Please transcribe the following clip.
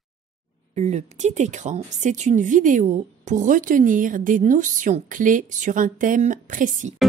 Le petit écran, c'est une vidéo pour retenir des notions clés sur un thème précis.